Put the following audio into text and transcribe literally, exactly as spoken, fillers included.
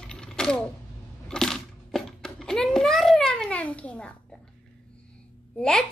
Pull. And another M and M came out. Let's